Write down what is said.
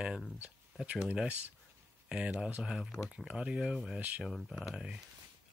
And that's really nice. And I also have working audio as shown by.